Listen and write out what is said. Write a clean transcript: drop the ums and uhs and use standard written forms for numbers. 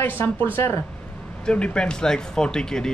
Sample, sir. It depends, like 40 KD.